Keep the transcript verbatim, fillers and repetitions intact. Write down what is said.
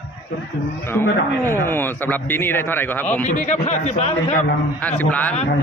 จนถึงทุกระดับ โอ้สำหรับปีนี้ได้เท่าไหร่ก็ครับผม ปีนี้ครับห้าสิบล้านครับ ห้าสิบล้าน